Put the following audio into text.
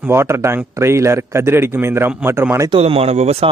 Water tank, trailer, கதிரடிக்கும் இயந்திரம் மற்றும் அனைத்து விதமான விவசாய